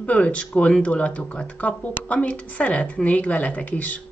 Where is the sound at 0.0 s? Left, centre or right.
Centre.